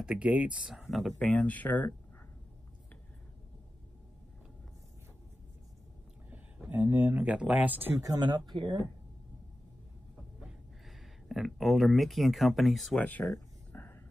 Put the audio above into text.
At the Gates, another band shirt. And then we got the last two coming up here. An older Mickey and Company sweatshirt.